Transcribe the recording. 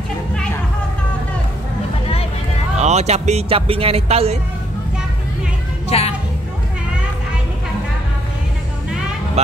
អូចាប់ពីថ្ងៃនេះទៅហី? ចាប់ពីថ្ងៃទី1 ព្រោះថាស្អែកនេះខាងដើមអត់ទេណាកូនណា។